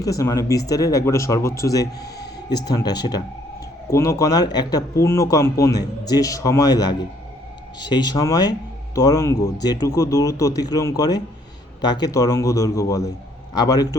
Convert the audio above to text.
ঠিক আছে, মানে বিস্তারের একবারে সর্বোচ্চ যে স্থানটা সেটা। কোনো কণার একটা পূর্ণ কম্পনে যে সময় লাগে সেই সময়ে তরঙ্গ যেটুকু দূরত্ব অতিক্রম করে তাকে তরঙ্গ দৈর্ঘ্য বলে। আবার একটু।